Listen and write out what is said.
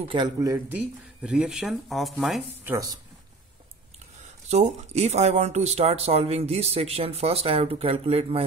To calculate the reaction of my truss. So if I want to start solving this section, first I have to calculate my